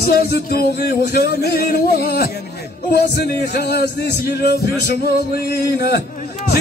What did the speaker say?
Zedduɣ i wexxam-inu, waṣli xas di sgila fi cmuḍina.